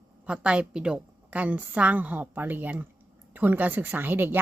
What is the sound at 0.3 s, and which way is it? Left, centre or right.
A woman's voice, centre.